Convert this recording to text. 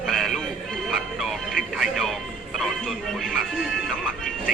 แปรรูปผักดองพริกไทยดอง ตลอดจนปุ๋ยหมัก น้ำหมักอินทรีย์